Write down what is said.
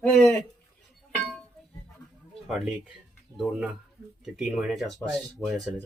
Hardly 2 ते 3 महिन्याच्या आसपास वय असेल.